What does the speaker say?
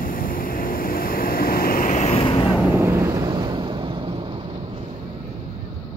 (no speech)